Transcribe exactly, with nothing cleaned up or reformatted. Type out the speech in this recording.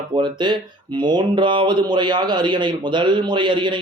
போறது மூன்றாவது முறையாக அரியணையில், முதல் முறை அரியணை.